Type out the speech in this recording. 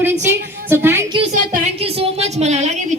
గురించి. So thank you sir, thank you so much. మరి అలాగే.